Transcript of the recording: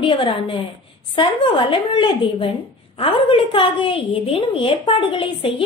கூடியவரான சர்வ வல்லமையுள்ள தேவன் அவர்களுக்காக ஏதேனும் ஏற்பாடுகளை செய்ய